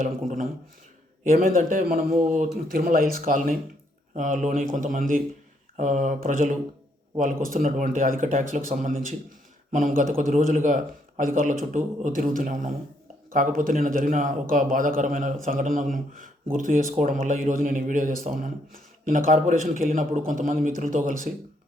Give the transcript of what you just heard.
అనుకుంటున్నాము. ఏమైందంటే మనము తిరుమల హిల్స్ కాలనీ లోని కొంతమంది ప్రజలు వాళ్ళకు వస్తున్నటువంటి అధిక ట్యాక్స్లకు సంబంధించి మనం గత కొద్ది రోజులుగా అధికారుల చుట్టూ తిరుగుతూనే ఉన్నాము. కాకపోతే నిన్న జరిగిన ఒక బాధాకరమైన సంఘటనను గుర్తు చేసుకోవడం వల్ల ఈరోజు నేను ఈ వీడియో చేస్తూ ఉన్నాను. నిన్న కార్పొరేషన్కి వెళ్ళినప్పుడు కొంతమంది మిత్రులతో కలిసి.